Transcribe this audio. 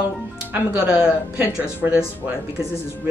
I'm gonna go to Pinterest for this one because this is